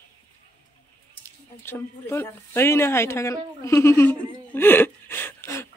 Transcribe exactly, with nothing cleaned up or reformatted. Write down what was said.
सिम्पोल ओइनो हायथागोन।